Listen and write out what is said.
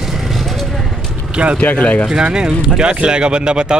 क्या खिलाएगा? खिलाने क्या खिलाएगा बंदा बताओ।